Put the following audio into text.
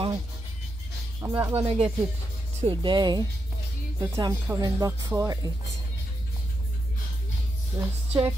I'm not gonna get it today, but I'm coming back for it. Let's check.